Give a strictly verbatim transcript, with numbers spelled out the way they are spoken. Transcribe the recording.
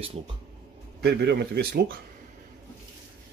Весь лук. Теперь берем этот весь лук.